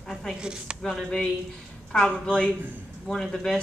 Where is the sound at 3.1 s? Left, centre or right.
Centre.